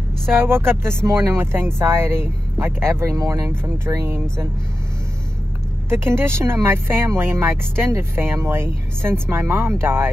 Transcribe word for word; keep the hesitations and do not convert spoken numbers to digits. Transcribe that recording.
So I woke up this morning with anxiety, like every morning from dreams, and the condition of my family and my extended family since my mom died.